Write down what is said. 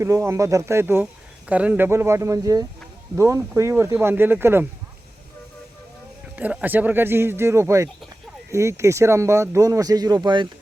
Kilo आंबा धरता येतो, कारण डबल बाट म्हणजे दोन कोयीवरती बांधलेलं कलम. तर अशा प्रकारची ही जी रोपं आहेत, ही केशर आंबा 2 वर्षाची रोपं आहेत.